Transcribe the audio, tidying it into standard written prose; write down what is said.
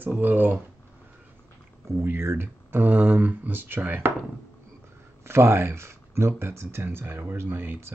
A little weird. Let's try 5. Nope, that's a 10 sided. Where's my 8 sided?